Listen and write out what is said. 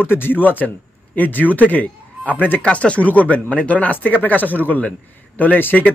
মুহূর্তে জিরো আছেন, এই জিরো থেকে আপনি যে কাজটা শুরু করবেন, মানে ধরেন আজ থেকে আপনি কাজটা শুরু করলেন, তাহলে সেই ক্ষেত্রে।